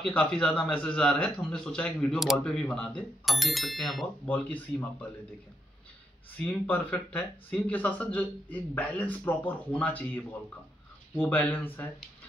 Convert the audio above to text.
आपके काफ़ी ज़्यादा मैसेज आ रहे हैं, तो हमने सोचा एक वीडियो बॉल पे भी बना दे। आप देख सकते हैं बॉल की सीम आप पहले देखें, सीम परफेक्ट है। सीम के साथ साथ जो एक बैलेंस प्रॉपर होना चाहिए बॉल का, वो बैलेंस है।